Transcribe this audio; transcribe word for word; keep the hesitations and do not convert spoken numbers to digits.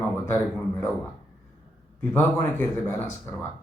વધારે ગુણ મેળવવા, વિભાગોને કઈ રીતે બેલેન્સ કરવા.